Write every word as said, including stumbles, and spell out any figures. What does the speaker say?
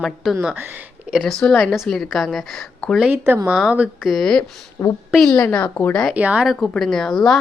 மட்டும்தான். ரசூல்லா என்ன சொல்லியிருக்காங்க? குழைத்த மாவுக்கு உப்பு இல்லைன்னா கூட யாரை கூப்பிடுங்க? அல்லாஹ்.